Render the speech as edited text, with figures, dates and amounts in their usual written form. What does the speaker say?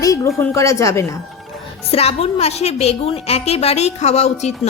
গ্রহণ করা যাবে না। শ্রাবণ মাসে বেগুন একেবারেই খাওয়া উচিত।